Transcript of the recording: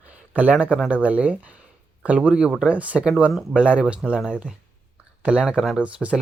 ಕಲ್ಯಾಣ ಕರ್ನಾಟಕದಲ್ಲಿ ಕಲಬುರಗಿ ಬಿಟ್ಟರೆ second one Ballari bus ನಿಲ್ದಾಣ ಇದೆ ಕಲ್ಯಾಣ ಕರ್ನಾಟಕದ ಸ್ಪೆಷಲ್.